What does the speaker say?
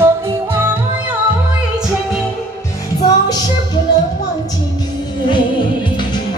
我又遇见你，总是不能忘记你。